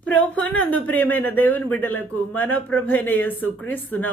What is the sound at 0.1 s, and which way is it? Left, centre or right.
Speech, centre.